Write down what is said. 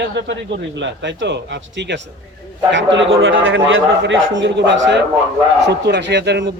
রিয়াজ ব্যাপারী গরু এগুলা, তাই তো? আচ্ছা ঠিক আছে। গাবতলী গরু এটা দেখেন, রিয়াজ ব্যাপারী সুন্দর গরু আছে, 70-80 হাজারের মধ্যে।